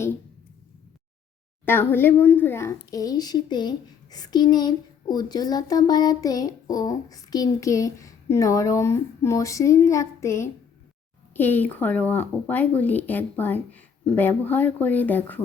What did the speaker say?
তাহলে বন্ধুরা, এই শীতে স্কিনের উজ্জ্বলতা বাড়াতে ও স্কিনকে নরম মসৃণ রাখতে এই ঘরোয়া উপায়গুলি একবার ব্যবহার করে দেখো।